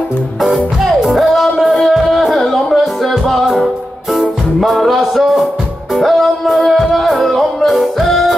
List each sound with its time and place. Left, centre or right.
0.8 s music: centre